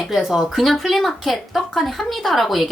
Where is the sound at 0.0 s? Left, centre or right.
Centre.